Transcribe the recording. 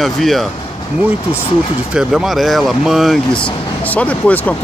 Havia muito surto de febre amarela, mangues. Só depois, com a